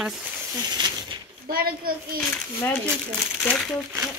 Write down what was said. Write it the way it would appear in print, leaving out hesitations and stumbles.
Butter cookie. Magic Deco.